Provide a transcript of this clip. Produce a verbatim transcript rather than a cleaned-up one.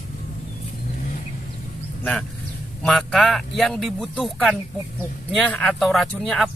Nah, maka yang dibutuhkan pupuknya atau racunnya apa?